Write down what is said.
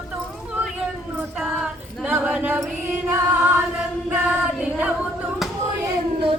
ತುಂಬು ಎನ್ನುತ್ತ, ನವನವೀನ ಆನಂದ ದಿನವು ತುಂಬು ಎನ್ನುತ್ತ.